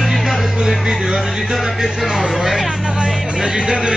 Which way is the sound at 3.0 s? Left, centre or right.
Centre.